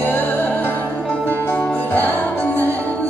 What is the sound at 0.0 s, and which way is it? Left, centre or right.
Music, left.